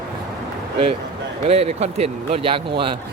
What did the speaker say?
เออ ก็เลยได้คอนเทนต์รถยางหัว